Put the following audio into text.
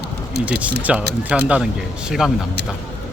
이제 진짜 은퇴한다는 게 실감이 납니다.